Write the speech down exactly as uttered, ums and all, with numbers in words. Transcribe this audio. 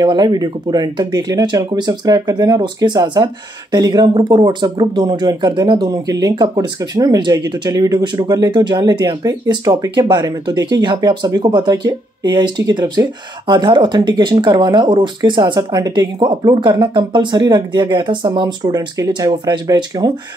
वाला है। वीडियो को पूरा एंड तक देख लेना, चैनल को भी सब्सक्राइब कर देना और उसके साथ साथ टेलीग्राम ग्रुप और व्हाट्सएप ग्रुप दोनों ज्वाइन कर देना, दोनों की लिंक आपको डिस्क्रिप्शन में मिल जाएगी। तो चलिए वीडियो को शुरू कर लेते हैं, जान लेते हैं यहाँ पे इस टॉपिक के बारे में। तो देखिए यहाँ पे आप सभी को पता है कि ए I S T की तरफ से आधार ऑथेंटिकेशन करवाना और उसके साथ साथ अंडरटेकिंग को अपलोड करना कंपलसरी रख दिया गया था तमाम स्टूडेंट्स के लिए, चाहे वो फ्रेश बैच के हों।